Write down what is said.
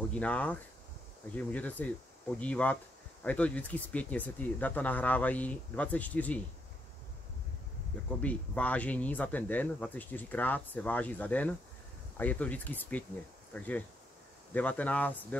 Hodinách, takže můžete se podívat. A je to vždycky zpětně, se ty data nahrávají 24 jakoby vážení za ten den, 24krát se váží za den a je to vždycky zpětně. Takže 19,